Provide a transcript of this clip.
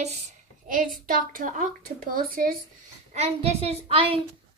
This is Dr. Octopus's, and this is Iron.